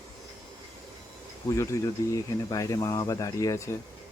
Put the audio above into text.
পুজো টুজো দিয়ে এখানে বাইরে মা বাবা দাঁড়িয়ে আছে।